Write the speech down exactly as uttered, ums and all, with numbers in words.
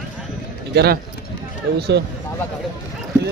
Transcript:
ఇక్కడ కూర్చో.